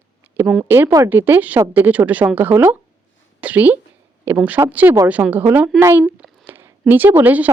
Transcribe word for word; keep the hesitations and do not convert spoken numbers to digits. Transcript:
এবং এরপরটিতে সবথেকে ছোট সংখ্যা হলো থ্রি এবং সবচেয়ে বড় সংখ্যা হলো নাইন। নিচে বলেছে।